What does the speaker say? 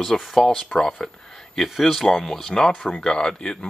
Was a false prophet. If Islam was not from God, it